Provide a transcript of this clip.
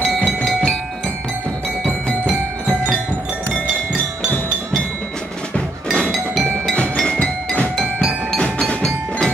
(no speech)